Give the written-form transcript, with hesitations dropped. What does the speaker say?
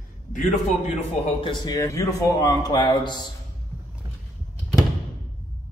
Beautiful, beautiful Hokas here. Beautiful On Clouds.